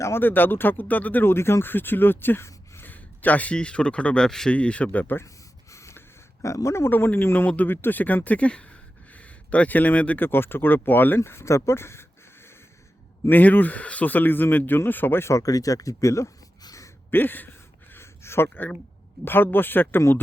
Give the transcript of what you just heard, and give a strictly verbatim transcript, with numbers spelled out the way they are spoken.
আমাদের দাদু ঠাকুরদাদাদের অধিকাংশ ছিল হচ্ছে চাষি, ছোটোখাটো ব্যবসায়ী, এইসব ব্যাপার। হ্যাঁ, মানে মোটামুটি নিম্ন মধ্যবিত্ত। সেখান থেকে তারা ছেলে মেয়েদেরকে কষ্ট করে পড়ালেন। তারপর নেহেরুর সোশ্যালিজমের জন্য সবাই সরকারি চাকরি পেল, পেয়ে সরকার ভারতবর্ষে একটা মধ্য।